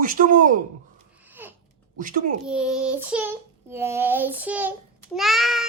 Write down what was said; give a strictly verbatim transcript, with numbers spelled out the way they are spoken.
Uçtu mu? Uçtu mu? Yeşil, yeşil.